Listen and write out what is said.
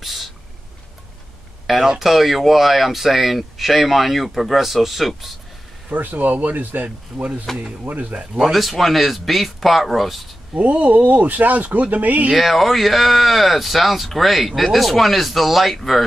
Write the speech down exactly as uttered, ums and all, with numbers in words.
And I'll tell you why I'm saying shame on you, Progresso Soups. First of all, what is that? What is the? What is that? Well, this one is beef pot roast. Oh, sounds good to me. Yeah, oh yeah, it sounds great. Oh. This one is the light version.